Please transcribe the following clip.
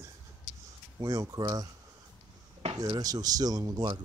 We don't cry. Yeah, that's your ceiling look like.